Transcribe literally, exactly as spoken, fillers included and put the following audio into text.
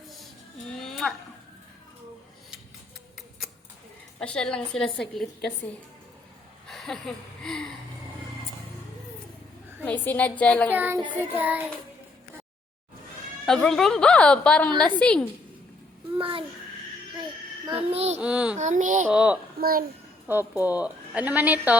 Mwah! Pasyal lang sila saglit kasi. May sinadya lang dito. Ah, brum brum ba? Parang lasing. Man. Ay, Mami. Mm. Mami. Po. Man. Opo. Ano man ito?